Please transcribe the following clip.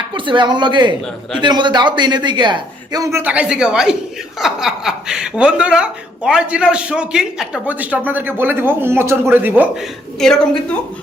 করছে ভাই আমার লগে? না, ঈদের মধ্যে দাওয়াত দেই না দেখে এমন করে তাকাইছে কে ভাই? বন্ধুরা, অরিজিনাল শৌখিন একটা বৈশিষ্ট্য আপনাদেরকে বলে দিব, উন্মোচন করে দিব। এরকম কিন্তু।